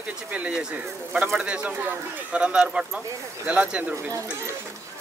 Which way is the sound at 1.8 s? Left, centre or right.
Right.